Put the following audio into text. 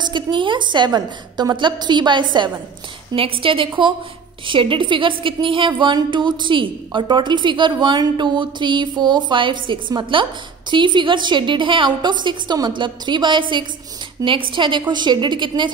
कितनी है 7, तो मतलब 3/7। नेक्स्ट है देखो शेडेड फिगर्स कितनी है 1 2 3 और टोटल फिगर 1 2 3 4 5 6, मतलब 3 फिगर्स शेडेड है आउट ऑफ 6, तो मतलब 3/6। नेक्स्ट है देखो शेडेड कितने थे?